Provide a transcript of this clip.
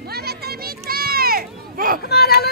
¡Muévete, Víctor! Come on.